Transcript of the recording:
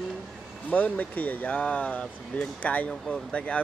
ម៉ឺនមិខីអាយ៉ាសំលៀងកែងបងប្អូនតែគេឲ្យ។